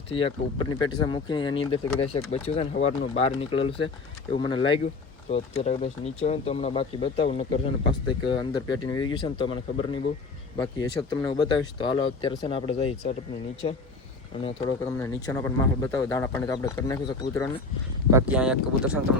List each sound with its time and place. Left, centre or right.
0.1 s speech: left
14.3 s speech: left
18.1 s speech: centre